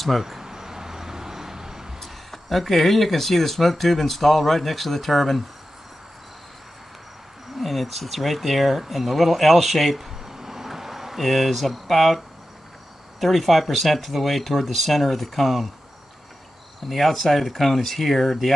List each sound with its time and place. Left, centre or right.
0.2 s a sound: centre
2.0 s speech: centre
7.5 s speech: centre
10.2 s a sound: centre
13.2 s speech: centre
16.8 s speech: centre